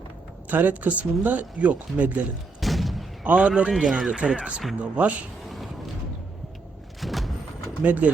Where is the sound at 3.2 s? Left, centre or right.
Right.